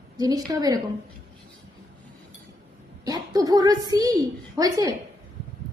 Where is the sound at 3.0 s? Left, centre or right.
Centre.